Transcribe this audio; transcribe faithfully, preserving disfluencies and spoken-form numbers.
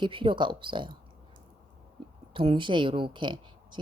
필요가 없어요. 동시에 이렇게.